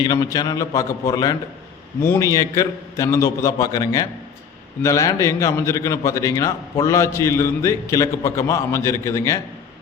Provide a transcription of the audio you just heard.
இன்றைக்கி நம்ம சேனலில் பார்க்க போகிற லேண்ட் 3 ஏக்கர் தென்னந்தோப்பு தான் பார்க்குறேங்க. இந்த லேண்டு எங்கே அமைஞ்சிருக்குன்னு பார்த்துட்டிங்கன்னா பொள்ளாச்சியிலிருந்து கிழக்கு பக்கமாக அமைஞ்சிருக்குதுங்க.